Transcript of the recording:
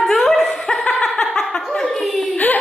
Doen?